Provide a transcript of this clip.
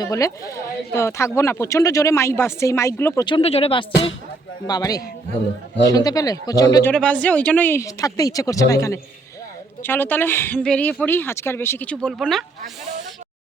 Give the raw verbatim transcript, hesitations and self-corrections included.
বলে তো থাকবো না। প্রচণ্ড জোরে মাইক বাজছে, এই মাইকগুলো প্রচণ্ড জোরে বাজছে, বাবারে শুনতে পেলে? প্রচণ্ড জোরে বাজছে, ওই জন্যই থাকতে ইচ্ছে করছে না এখানে। চলো তাহলে বেরিয়ে পড়ি, আজকে আর বেশি কিছু বলবো না।